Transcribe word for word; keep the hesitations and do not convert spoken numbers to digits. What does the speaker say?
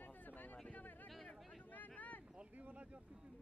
ଭଲସେ ନାଇଁ ମାରି।